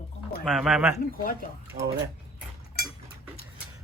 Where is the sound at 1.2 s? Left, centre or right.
Left.